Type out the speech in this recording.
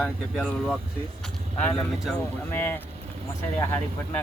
કારણ કે પેલો લોક છે એટલે વિચારવું પડશે. અમે મસરિયા હારી પટના.